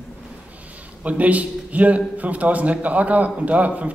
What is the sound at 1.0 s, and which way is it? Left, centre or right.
A man's voice, right.